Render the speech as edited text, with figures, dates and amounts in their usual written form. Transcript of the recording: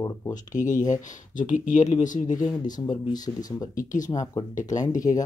Post की गई है, जो कि ईयरली बेसिस देखेंगे दिसंबर 20 से दिसंबर 21 में आपको डिक्लाइन दिखेगा।